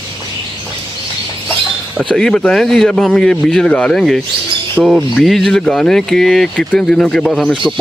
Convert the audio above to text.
अच्छा, ये बताएं जी, जब हम ये बीज लगा लेंगे तो बीज लगाने के कितने दिनों के बाद हम इसको